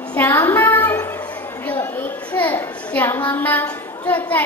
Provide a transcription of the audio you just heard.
小猫。有一次，小花猫坐在。